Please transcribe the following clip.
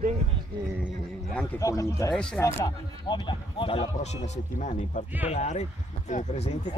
Anche con interesse, dalla prossima settimana in particolare, tieni presente.